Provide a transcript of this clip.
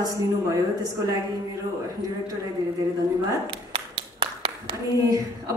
लिनुभयो, त्यसको लागि मेरो डिरेक्टरलाई धेरै धेरै धन्यवाद। अनि अब।